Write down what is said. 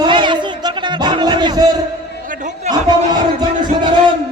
বাংলাদেশের আপামর জনসাধারণ।